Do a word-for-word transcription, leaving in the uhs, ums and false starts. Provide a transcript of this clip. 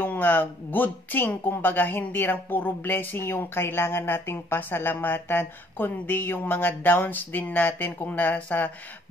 uh, good thing, kumbaga hindi lang puro blessing yung kailangan nating pasalamatan, kundi yung mga downs din natin kung nasa.